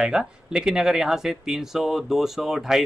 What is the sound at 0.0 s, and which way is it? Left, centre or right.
Speech, centre.